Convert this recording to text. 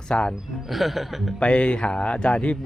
ซาน ไปหาอาจารย์ที่